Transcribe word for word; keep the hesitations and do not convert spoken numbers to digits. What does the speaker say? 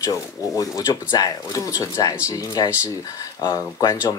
就我我我就不在，我就不存在。其实应该是呃观众。